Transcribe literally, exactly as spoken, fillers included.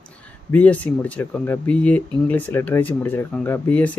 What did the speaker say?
BSc முடிச்சிருக்கவங்க, BA English literature முடிச்சிருக்கவங்க, BSc.